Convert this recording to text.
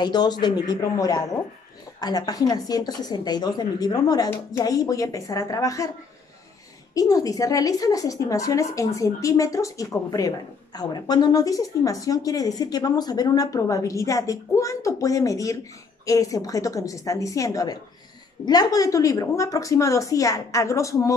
De mi libro morado, a la página 162 de mi libro morado, y ahí voy a empezar a trabajar. Y nos dice, realiza las estimaciones en centímetros y compruébalo. Ahora, cuando nos dice estimación, quiere decir que vamos a ver una probabilidad de cuánto puede medir ese objeto que nos están diciendo. A ver, largo de tu libro, un aproximado así, a grosso modo.